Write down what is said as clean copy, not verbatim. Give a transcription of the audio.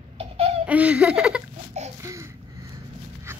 (no speech)